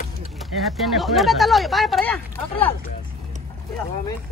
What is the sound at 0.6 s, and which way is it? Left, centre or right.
Speech, centre.